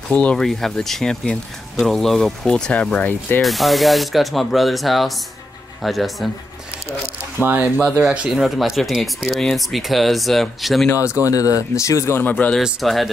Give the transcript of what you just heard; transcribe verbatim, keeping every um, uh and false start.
Pull over, you have the Champion little logo pull tab right there. All right, guys, just got to my brother's house. Hi, Justin. My mother actually interrupted my thrifting experience because uh, she let me know I was going to the, she was going to my brother's, so I had to